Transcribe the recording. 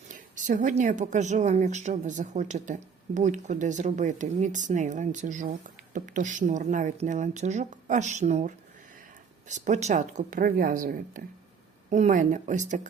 Сьогодні я покажу вам, якщо ви захочете будь-куди зробити міцний ланцюжок, тобто шнур, навіть не ланцюжок, а шнур. Спочатку пров'язуєте. У мене ось така.